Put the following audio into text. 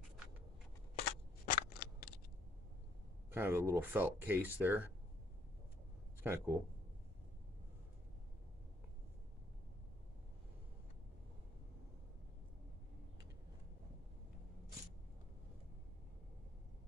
Kind of a little felt case there. It's kind of cool.